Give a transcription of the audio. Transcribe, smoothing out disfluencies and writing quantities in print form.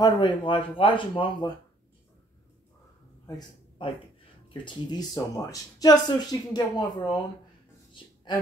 By the way, Elijah, why does your mom like your TV so much? Just so she can get one of her own. And